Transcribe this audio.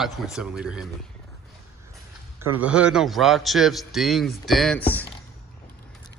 5.7 liter Hemi. Come to the hood, no rock chips, dings, dents.